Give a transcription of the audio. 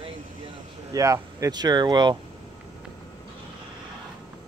Rains again, I'm sure. Yeah, it sure will.